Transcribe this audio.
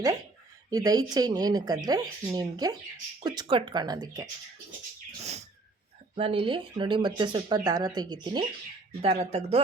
ಇದು 5 ಚೈನ್ ಏನಕ್ಕಂದರೆ ನಿಮಗೆ ಕುಚ್ಚು ಕಟ್ಕೊಳ್ಳೋದಕ್ಕೆ. ನಾನಿಲ್ಲಿ ನೋಡಿ ಮತ್ತೆ ಸ್ವಲ್ಪ ದಾರ ತೆಗಿತೀನಿ. ದಾರ ತೆಗೆದು.